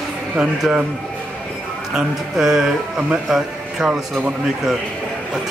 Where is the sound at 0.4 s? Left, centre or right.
Centre.